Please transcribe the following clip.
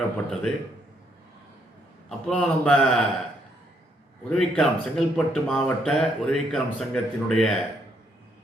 பட்டது. அப்புறம் நம்ம உதவிக்கரம் செங்கல்பட்டு மாவட்ட உதவிக்கரம் சங்கத்தினுடைய.